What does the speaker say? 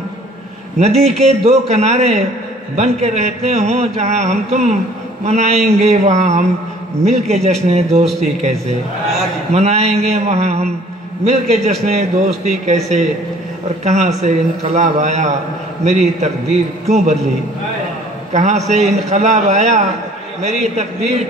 नदी के दो किनारे बन के रहते हों जहाँ हम तुम, मनाएंगे वहाँ हम मिल के जश्न दोस्ती कैसे, मनाएंगे वहाँ हम मिल के जश्न दोस्ती कैसे। और कहाँ से इनकलाब आया मेरी तकदीर क्यों बदली, कहाँ से इनकलाब आया मेरी तकदीर।